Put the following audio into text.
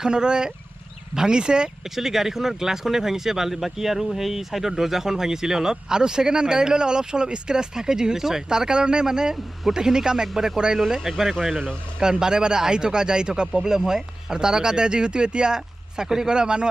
খনৰে ভাঙিছে। একচুৱেলি গাড়ীখনৰ গ্লাছখনে ভাঙিছে, বাকী আৰু সেই চাইডৰ দৰ্জাখন ভাঙিছিলে অলপ। আৰু ছেকেণ্ড হেণ্ড গাড়ী ল'লে অলপ চলপ স্ক্ৰেচ থাকে যিহেতু, তাৰ কাৰণে মানে গোটেইখিনি কাম একবাৰে কৰাই ল'লে। একবাৰে কৰাই ল'লো। কাৰণ বাৰে বাৰে আহি থকা যাই থকা প্ৰব্লেম হয়। আৰু তাৰকাতে যিহেতু এতিয়া চাকৰি কৰা মানুহ।